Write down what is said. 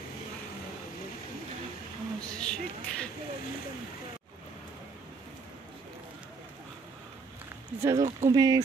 Oh, c'est chic. Ils adorent come.